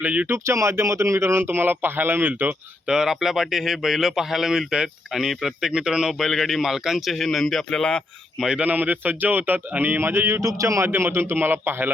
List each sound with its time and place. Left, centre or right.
0.0 s speech: right
0.3 s speech: right
2.8 s speech: centre
6.1 s speech: centre
8.6 s speech: right
10.0 s speech: right
10.8 s speech: right